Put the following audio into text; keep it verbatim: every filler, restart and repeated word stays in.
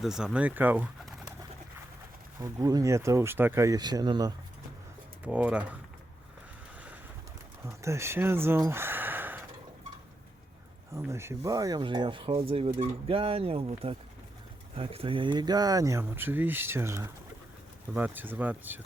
Zamykał. Ogólnie to już taka jesienna pora. A te siedzą. One się boją, że ja wchodzę i będę ich ganiał, bo tak, tak to ja je ganiam. Oczywiście, że. Zobaczcie, zobaczcie.